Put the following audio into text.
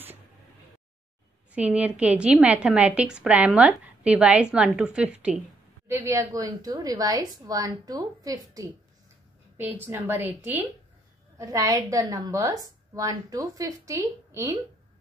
Senior KG Mathematics Primer Revise 1 to 50. Today we are going to revise 1 to 50. Page number 18. Write the numbers 1 to 50 in